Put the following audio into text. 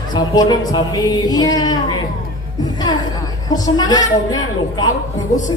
Sampunang sami. Iya. Kita bersemangat. Ya, pokoknya lokal. Bagus.